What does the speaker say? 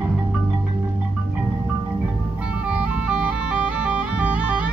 (no speech)